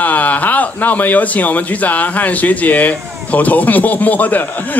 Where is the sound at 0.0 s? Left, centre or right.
Left.